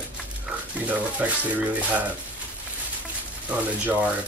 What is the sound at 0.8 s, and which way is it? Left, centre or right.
Speech, right.